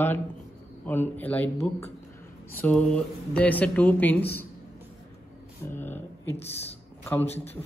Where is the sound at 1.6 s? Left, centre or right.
Left.